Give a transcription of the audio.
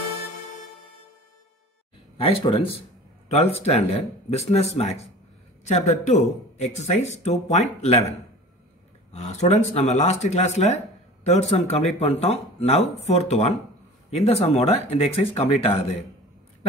Hi students, 12th standard Business Maths, Chapter 2, Exercise 2.11. Students, நம்ம last கிளாஸ்ல third sum complete பண்ணிட்டோம். Now fourth one. இந்த சம்மோட இந்த exercise complete ஆகுது.